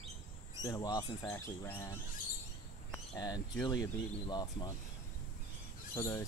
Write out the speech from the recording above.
It's been a while since I actually ran, and Julia beat me last month. For those